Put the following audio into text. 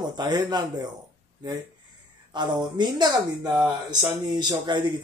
も大変なんだよ。ね。みんながみんな3人紹介でき